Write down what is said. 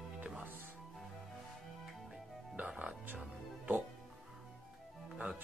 見てます。はい、ララちゃんとララち